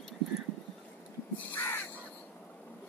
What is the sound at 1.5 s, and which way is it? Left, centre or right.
Crow, left.